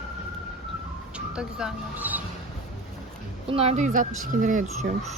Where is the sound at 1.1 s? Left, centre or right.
Centre.